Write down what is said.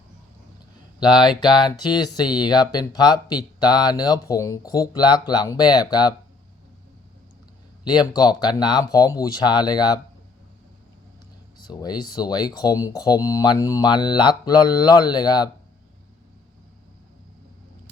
รายการที่ 4 ครับเป็นพระปิดตาเนื้อผงคุกลักหลังแบบครับ เลี่ยมกรอบกันน้ำพร้อมบูชาเลยครับ สวยสวยคมคมมันมันลักล่อนล่อนเลยครับ